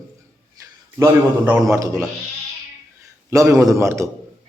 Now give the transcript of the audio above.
लॉबीमधून round मारतो तुला, लॉबीमधून मारतो.